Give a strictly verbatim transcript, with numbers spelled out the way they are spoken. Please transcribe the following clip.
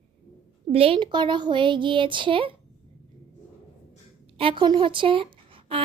Blend করা হয়ে গিয়েছে। এখন হচ্ছে।